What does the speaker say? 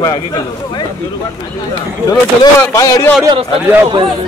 चलो चलो भाई, अड़िया अड़िया रास्ता।